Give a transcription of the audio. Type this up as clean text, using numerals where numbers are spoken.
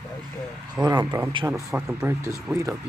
Hold on, bro. I'm trying to fucking break this weed up.